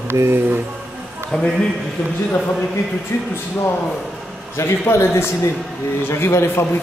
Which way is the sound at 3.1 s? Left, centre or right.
Left.